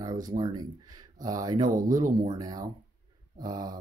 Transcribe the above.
I was learning. I know a little more now.